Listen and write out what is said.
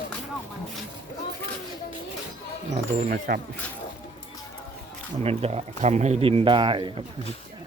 มาดูนะครับ มันจะทำให้ดิ้นได้ครับ